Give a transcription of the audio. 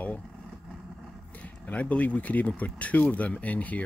And I believe we could even put two of them in here.